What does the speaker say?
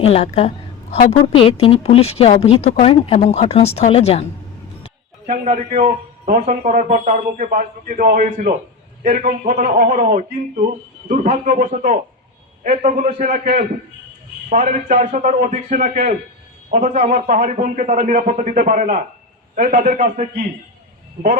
এলাকা। খবর পেয়ে তিনি পুলিশকে অবহিত করেন এবং ঘটনাস্থলে যান। নারীকেও ধর্ষণ করার পর তার মুখে বাঁশ ঢুকিয়ে দেওয়া হয়েছিল। এরকম ঘটনা অহরহ। কিন্তু দুর্ভাগ্যবশত এতগুলো সেনা ক্যাম্প, পাহাড়ের 400-তার অধিক সেনা ক্যাম্প, অথচ আমার পাহাড়ি বোনকে তারা নিরাপত্তা দিতে পারে না। তাই তাদের কাছে কি বড়।